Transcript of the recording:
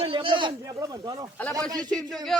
લેબડો બંધવાનો. અલા, પછી શું એમ તો કયો?